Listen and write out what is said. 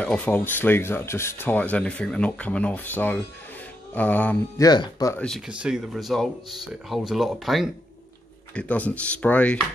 Off old sleeves that are just tight as anything, they're not coming off. So yeah, but as you can see the results, it holds a lot of paint, it doesn't spray.